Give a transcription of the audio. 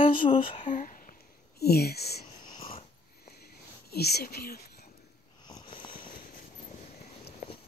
With her. Yes. You're so beautiful.